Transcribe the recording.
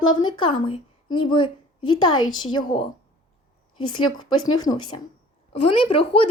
Плавниками, ніби вітаючи його. Віслюк посміхнувся. Вони проходили.